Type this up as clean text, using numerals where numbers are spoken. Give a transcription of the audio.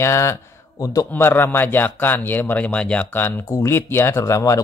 Untuk meremajakan ya, meremajakan kulit ya, terutama pada